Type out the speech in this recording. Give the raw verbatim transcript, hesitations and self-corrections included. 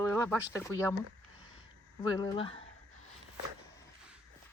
Вилила, бачите, яку яму вилила.